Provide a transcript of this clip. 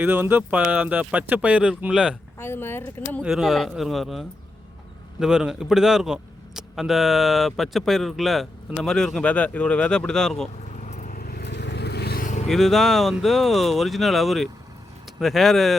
இது வந்து அந்த பச்சை பயிர் இருக்கும்ல, அது மாதிரி இருக்குன்னா. இருங்க இருங்க இருங்க, இந்த பாருங்க, இப்படி தான் இருக்கும். அந்த பச்சை பயிர் இருக்குல்ல, அந்த மாதிரி இருக்கும் விதை. இதோட விதை இப்படி தான் இருக்கும். இதுதான் வந்து ஒரிஜினல் அவுரி. இந்த ஹேரு.